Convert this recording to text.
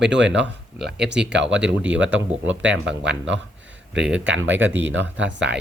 ไปด้วยเนาะ FC เก่าก็จะรู้ดีว่าต้องบวกลบแต้มบางวันเนาะหรือกันไว้ก็ดีเนาะถ้าสาย